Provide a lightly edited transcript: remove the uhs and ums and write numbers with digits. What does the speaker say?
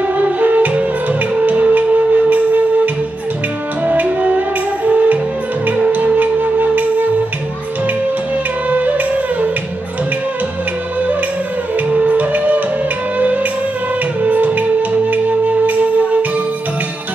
(no speech)